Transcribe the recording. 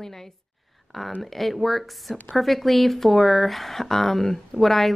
Nice. It works perfectly for what I